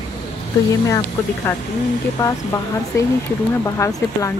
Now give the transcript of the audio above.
तो ये मैं आपको दिखाती हूँ, इनके पास बाहर से ही शुरू है, बाहर से प्लांट।